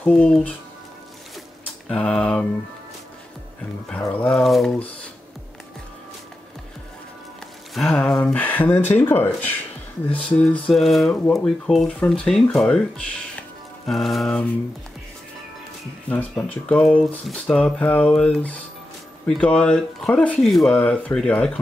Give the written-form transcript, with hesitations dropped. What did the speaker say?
Pulled. And the parallels. And then Team Coach. This is what we pulled from Team Coach. Nice bunch of golds and star powers. We got quite a few 3D icons.